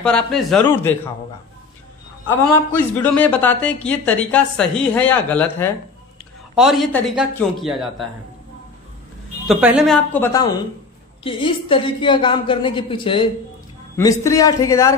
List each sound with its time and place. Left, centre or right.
0.0 s speech: centre
2.2 s speech: centre
9.5 s a woman's voice: centre